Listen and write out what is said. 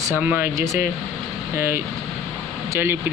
जैसे चलिए।